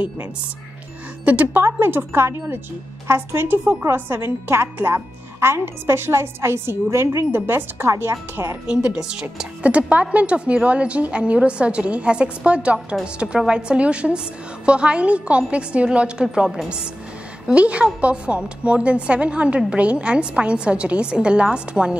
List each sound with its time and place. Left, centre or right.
1.2 s speech: right
1.6 s a woman's voice: right
7.2 s a woman's voice: right
8.6 s speech: centre
17.6 s speech: right